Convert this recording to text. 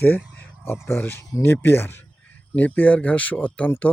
আপনার নেপিয়ার ঘাস অত্যন্ত।